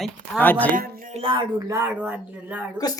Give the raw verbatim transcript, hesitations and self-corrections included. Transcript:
आजी. आणलं लाडू, लाडू आणलं, लाडू. कस?